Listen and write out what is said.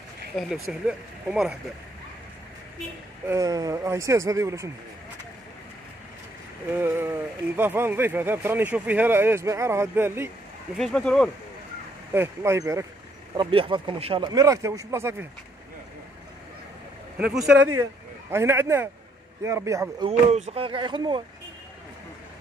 أهلا وسهلا ومرحبا. هاي 16 هذه ولا شنو؟ النظافة نظيفة ثابت، راني نشوف فيها يا جماعة، راها تبان لي ما فيهاش peinture والو. إيه الله يبارك، ربي يحفظكم ان شاء الله. من راك واش بلاصتك فيها؟ هنا في وسهل هذه، هاي هنا عندنا، يا ربي يحفظ. والزقايق قاع يخدموها.